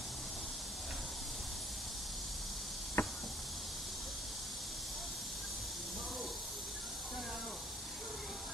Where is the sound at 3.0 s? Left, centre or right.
Left.